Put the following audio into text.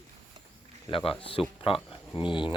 แล้วก็สุขเพราะมี